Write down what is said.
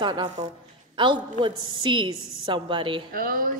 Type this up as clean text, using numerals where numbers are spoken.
Not Ethel. Elwood sees somebody. Oh,